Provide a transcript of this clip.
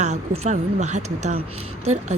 राग उफाळून वाहत होता. तर.